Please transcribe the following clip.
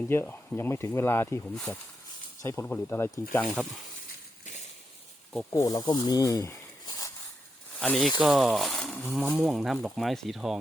เยอะยังไม่ถึงเวลาที่ผมจะ ใช้ผลผลิตอะไรจริงจังครับ โกโก้เราก็มี อันนี้ก็ มะม่วงน้ำดอกไม้สีทอง